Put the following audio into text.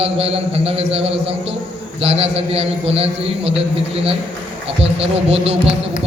भाईला आणि खंडागळे साहेबाला सांगतो, जाण्यासाठी आम्ही कोणाचीही मदत घेतली नाही. आपण सर्व बौद्ध उपासक.